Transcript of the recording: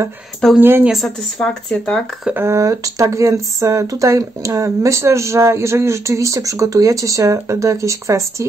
spełnienie, satysfakcję, tak? Tak więc tutaj myślę, że jeżeli rzeczywiście przygotujecie się do jakiejś kwestii,